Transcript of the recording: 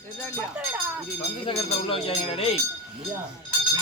சந்து சக்கரத்தை உள்ள வைக்காதீங்கடா டேய்.